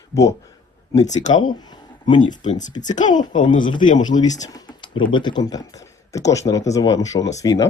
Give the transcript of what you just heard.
Бо не цікаво, мені, в принципі, цікаво, але не завжди є можливість робити контент. Також, народ, не забуваємо, що у нас війна.